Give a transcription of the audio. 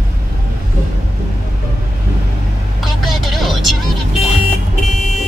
고가도로 진입입니다.